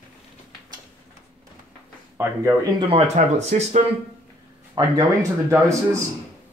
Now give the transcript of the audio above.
I can go into my tablet system. I can go into the doses.